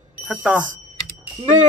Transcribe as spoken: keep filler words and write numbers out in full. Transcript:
했다. 네.